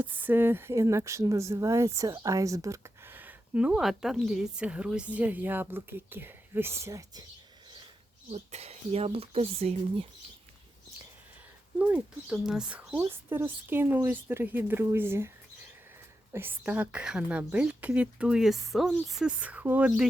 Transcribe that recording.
Це інакше називається айсберг. Ну, а там, дивіться, гроздя яблук, які висять. От яблука зимні. Ну і тут у нас хости розкинулись, дорогі друзі. Ось так Анабель квітує, сонце сходить.